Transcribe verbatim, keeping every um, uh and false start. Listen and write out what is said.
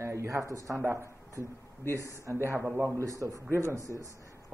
You have to stand up to this, and they have a long list of grievances.